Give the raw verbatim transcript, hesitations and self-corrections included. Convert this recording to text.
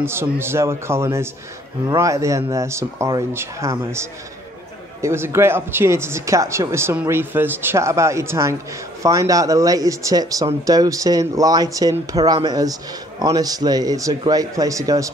Some Zoa colonies, and right at the end there, some orange hammers. It was a great opportunity to catch up with some reefers, chat about your tank, find out the latest tips on dosing, lighting, parameters. Honestly, it's a great place to go.